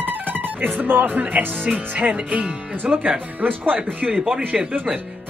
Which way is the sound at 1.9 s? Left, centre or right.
Right.